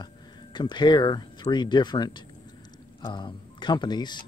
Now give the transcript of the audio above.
Compare three different companies.